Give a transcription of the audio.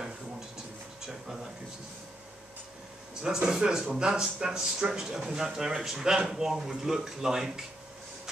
If we wanted to check where that gives us. So that's the first one. That's stretched up in that direction. That one would look like.